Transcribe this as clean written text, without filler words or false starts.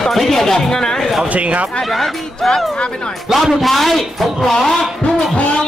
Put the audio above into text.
ไม่เกียรติอ่ะ รอบชิงครับ เดี๋ยวให้พี่ชาร์จพาไปหน่อย รอบสุดท้ายผมขอผู้ปกครอง